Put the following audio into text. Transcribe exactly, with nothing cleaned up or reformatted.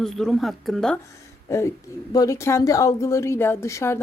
Durum hakkında böyle kendi algılarıyla dışarıdan.